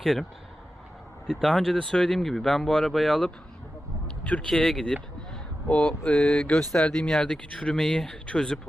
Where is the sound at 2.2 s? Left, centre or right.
Centre.